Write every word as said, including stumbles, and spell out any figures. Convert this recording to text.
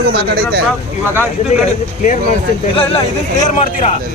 ಮಾತಾಡೈತೆ. ಇವಾಗ ಇದು ಕ್ಲಿಯರ್ ಮಾಡ್ತೀನಿ. ಇಲ್ಲ ಇಲ್ಲ, ಇದನ್ನ ಕ್ಲಿಯರ್ ಮಾಡ್ತೀರಾ?